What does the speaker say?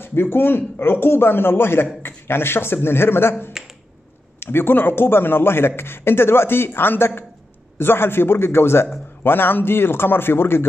بيكون عقوبة من الله لك. يعني الشخص ابن الهرمة ده بيكون عقوبة من الله لك. انت دلوقتي عندك زحل في برج الجوزاء، وأنا عندي القمر في برج الجوزاء.